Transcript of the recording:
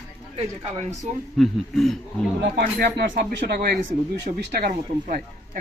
এই যে কালারিং সোম, এগুলো পাক দিয়ে আপনার 2600 টাকা হয়ে গেছিল, 220 টাকার মতন প্রায়।